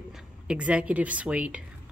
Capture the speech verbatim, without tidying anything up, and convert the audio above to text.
Executive suite.